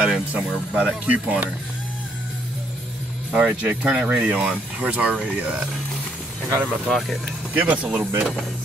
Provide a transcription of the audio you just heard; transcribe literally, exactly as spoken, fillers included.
In somewhere by that couponer. All right, Jake, turn that radio on. Where's our radio at? I got it in my pocket. Give us a little bit.